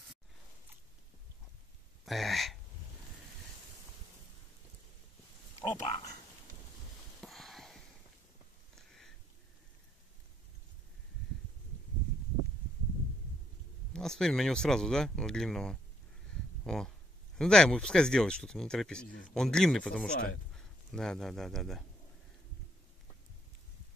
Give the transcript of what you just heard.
Эх. Опа! Ну, а смотри, на него сразу, да? На длинного. О. Ну да, ему пускай сделает что-то, не торопись. Он длинный, потому что... Да.